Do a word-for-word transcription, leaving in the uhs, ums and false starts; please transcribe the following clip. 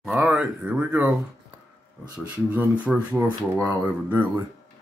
All right, here we go. So she was on the first floor for a while, evidently.